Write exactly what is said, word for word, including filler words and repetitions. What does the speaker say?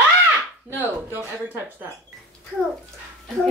No, don't ever touch that. Poop.